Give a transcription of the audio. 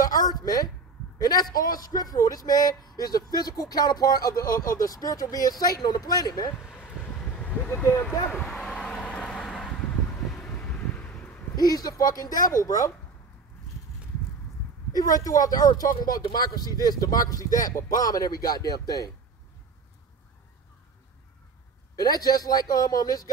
Earth, man. And that's all scriptural. This man is the physical counterpart of the spiritual being Satan on the planet, man. He's the damn devil. He's the fucking devil, bro. He run throughout the earth talking about democracy this, democracy that, but bombing every goddamn thing. And that's just like this guy.